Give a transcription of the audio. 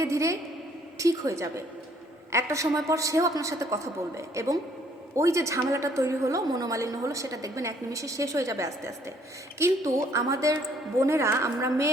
ধীরে ঠিক হয়ে যাবে। একটা সময় পর সেও আপনার সাথে কথা বলবে এবং ওই যে ঝামেলাটা তৈরি হলো, মনোমালিন্য হলো, সেটা দেখবেন এক নিমিষে শেষ হয়ে যাবে আস্তে আস্তে। কিন্তু আমাদের বোনেরা, আমরা মেয়ে।